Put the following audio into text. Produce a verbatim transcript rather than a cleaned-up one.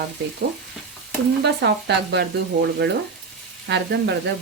ಆಗಬೇಕು. ತುಂಬ ಸಾಫ್ಟ್ ಆಗಬಾರ್ದು ಹೋಳುಗಳು, ಅರ್ಧಂಬರ್ಧ.